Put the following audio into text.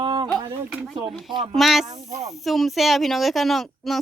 องมาเด้อกินส้มพร้อม มา ซุ่มแซวพี่น้องเอ้ยค่ะน้องน้อง